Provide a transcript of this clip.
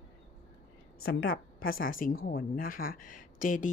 สำหรับภาษาสิงหลนะคะ เจดี